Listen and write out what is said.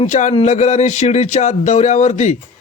नगर आणि शिर्डीच्या दौऱ्यावरती.